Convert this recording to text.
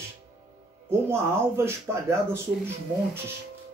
Como a alva espalhada sobre os montes.